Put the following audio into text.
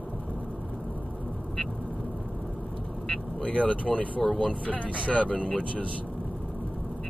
We got a 24-157, which is